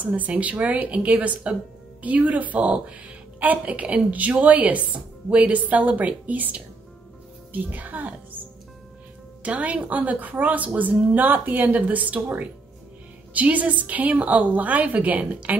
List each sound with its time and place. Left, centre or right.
0.0 s a woman's voice: right
9.4 s a woman's voice: right